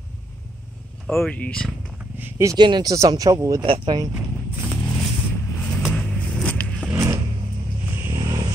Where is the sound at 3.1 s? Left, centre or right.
Right.